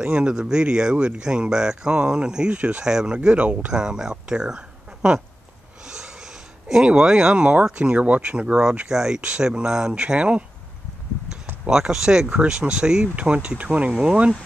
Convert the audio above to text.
The end of the video, it came back on, and he's just having a good old time out there. Huh. Anyway, I'm Mark, and you're watching the Garage Guy 879 channel. Like I said, Christmas Eve 2021.